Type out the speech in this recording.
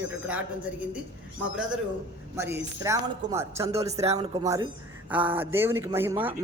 ఇక్కడికి రావడం జరిగింది. మా బ్రదరు మరి శ్రావణ్ కుమార్, చందోలు శ్రావణ్ కుమార్, దేవునికి మహిమ.